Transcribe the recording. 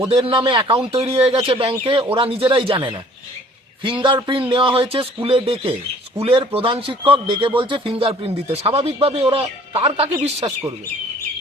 ওদের নামে অ্যাকাউন্ট তৈরি হয়ে গেছে ব্যাংকে, ওরা নিজেরাই জানে না। ফিঙ্গারপ্রিন্ট নেওয়া হয়েছে স্কুলে ডেকে, স্কুলের প্রধান শিক্ষক ডেকে বলছে ফিঙ্গারপ্রিন্ট দিতে। স্বাভাবিকভাবে ওরা কার কাকে বিশ্বাস করবে?